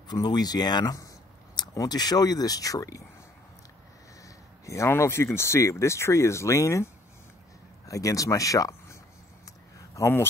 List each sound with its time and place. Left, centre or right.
0.1 s speech: left
1.7 s speech: left
4.6 s speech: left
9.9 s speech: left